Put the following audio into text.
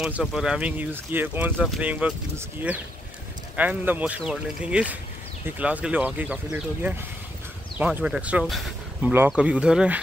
कौन सा programming use किए, कौन सा फ्रेमवर्क यूज़ किए। And the most important thing is, ये क्लास के लिए वाकई काफ़ी लेट हो गया, 5 minute extra. Block अभी उधर है।